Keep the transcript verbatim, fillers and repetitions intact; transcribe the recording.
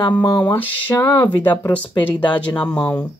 Na mão, a chave da prosperidade na mão.